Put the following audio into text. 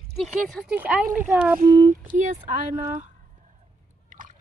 Die Krebs hat sich eingegraben. Hier ist einer.